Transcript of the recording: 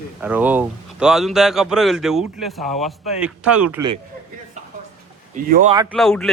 अरे हो, तो अजून त्या कपडे गेले, ते उठले 6 वाजता, एकटाच उठले. यो 8ला उठले.